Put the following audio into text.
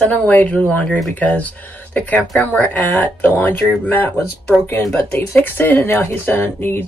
Sent him away to do laundry because the campground we're at, the laundry mat was broken, but they fixed it, and now he's done. He